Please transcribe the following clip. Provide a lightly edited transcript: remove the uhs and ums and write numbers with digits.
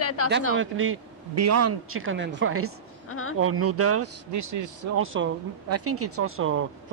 Let us know. Definitely beyond chicken and rice or noodles. This is also, I think it's also.